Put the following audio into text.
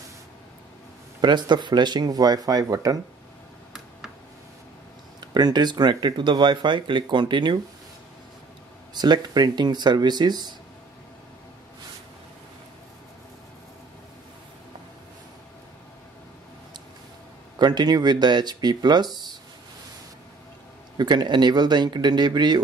Press the flashing Wi-Fi button. Printer is connected to the Wi-Fi. Click continue. Select printing services. Continue with the HP Plus. You can enable the ink delivery.